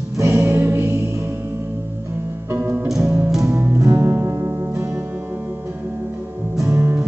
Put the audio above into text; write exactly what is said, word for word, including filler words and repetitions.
Mary.